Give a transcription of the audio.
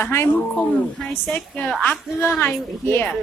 Hij moet komen. Hij zegt 8 uur hij hier.